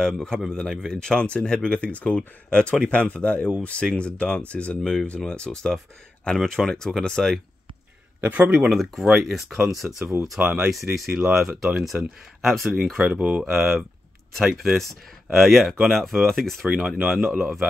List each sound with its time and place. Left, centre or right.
0.0 s speech: centre
8.2 s speech: right
8.6 s speech: centre
10.9 s speech: right
11.3 s speech: centre
13.0 s speech: centre
13.4 s speech: centre